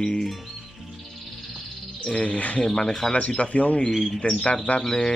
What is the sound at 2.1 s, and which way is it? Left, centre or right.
Speech, left.